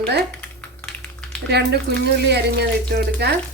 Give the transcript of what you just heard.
2 കുഞ്ഞുള്ളി അരിഞ്ഞത് ഇട്ട് കൊടുക്കാം.